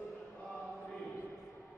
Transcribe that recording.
А3.